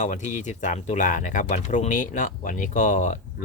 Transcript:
วันที่ 23 ตุลานะครับ วันพรุ่งนี้เนาะวันนี้ก็